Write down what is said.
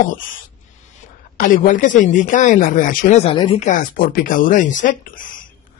Ojos, al igual que se indica en las reacciones alérgicas por picadura de insectos.